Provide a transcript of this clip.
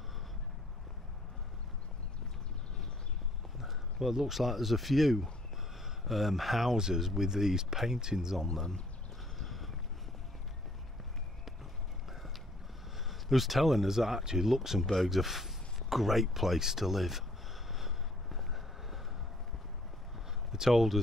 Well, it looks like there's a few houses with these paintings on them. They was telling us that actually Luxembourg's a great place to live. They told us.